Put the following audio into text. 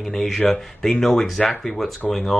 In Asia. They know exactly what's going on.